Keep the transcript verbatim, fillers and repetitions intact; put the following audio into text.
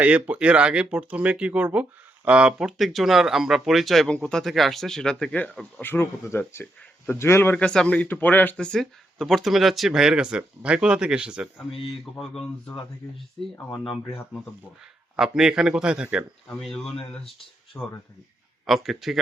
এর আগে প্রথমে কি করব, প্রত্যেক জনার আমরা পরিচয় এবং কোথা থেকে আসছে সেটা থেকে শুরু করতে যাচ্ছি। তো জুয়েল ভাইয়ের কাছে আমি একটু পরে আসতেছি। তো প্রথমে যাচ্ছি ভাইয়ের কাছে। ভাই কোথা থেকে এসেছেন? আমি গোপালগঞ্জ জেলা থেকে এসেছি। আমার নাম রেহাত মাতব্বর। আপনি এখানে কোথায় থাকেন? আমি লোনেস্ট শহরে থাকি। ওকে, ঠিক।